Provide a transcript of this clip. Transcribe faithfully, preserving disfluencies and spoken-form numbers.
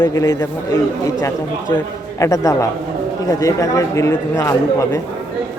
গেলে দেখো এই এই চাচা হচ্ছে একটা দালাল, ঠিক আছে? এর কাছে গেলে তুমি আলু পাবে।